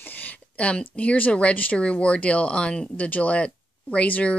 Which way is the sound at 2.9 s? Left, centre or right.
Left.